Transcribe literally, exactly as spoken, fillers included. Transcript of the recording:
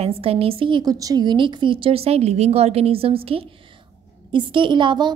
करने से। ये कुछ यूनिक फीचर्स हैं लिविंग ऑर्गेनिजम्स के। इसके अलावा।